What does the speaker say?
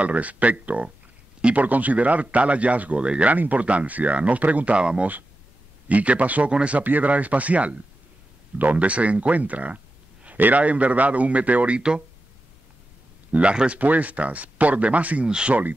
Al respecto, y por considerar tal hallazgo de gran importancia, nos preguntábamos, ¿y qué pasó con esa piedra espacial? ¿Dónde se encuentra? ¿Era en verdad un meteorito? Las respuestas, por demás insólitas,